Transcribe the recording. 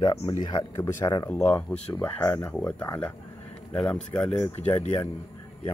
Melihat kebesaran Allah Subhanahu Wa Taala dalam segala kejadian yang.